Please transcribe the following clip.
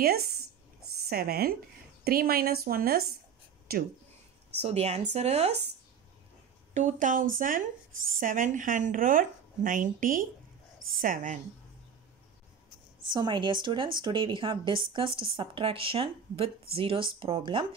Is 7. 3 minus 1 is 2. So the answer is 2797. So my dear students, today we have discussed subtraction with zeros problem.